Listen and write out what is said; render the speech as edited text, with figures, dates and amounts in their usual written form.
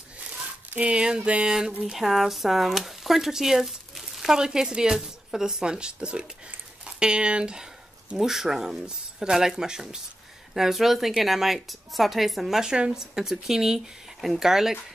And then we have some corn tortillas, probably quesadillas for this lunch this week. And mushrooms, because I like mushrooms. And I was really thinking I might saute some mushrooms and zucchini and garlic.